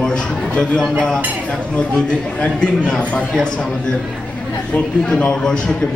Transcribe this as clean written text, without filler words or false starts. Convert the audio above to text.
যদিও আমরা এখনো একদিন না বাকি আছে আমাদের প্রকৃত নববর্ষকে।